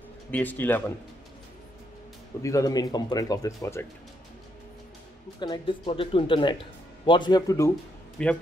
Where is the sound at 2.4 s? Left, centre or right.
Centre.